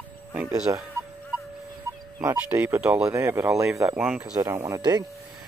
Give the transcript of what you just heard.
I think there's a much deeper dollar there, but I'll leave that one because I don't want to dig.